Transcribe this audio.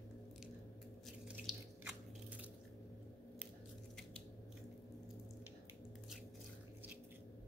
(no speech)